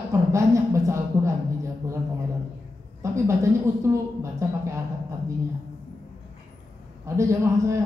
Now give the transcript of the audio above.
Perbanyak baca Al-Quran di bulan Ramadan. Tapi bacanya utlu, baca pakai artinya. Ada jamaah saya,